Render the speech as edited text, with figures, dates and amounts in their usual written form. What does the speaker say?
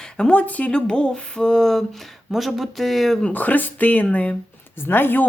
Емоції, любов, може бути хрестини, знайомства.